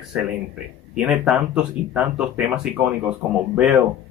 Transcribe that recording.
Excelente. Tiene tantos y tantos temas icónicos como Belle,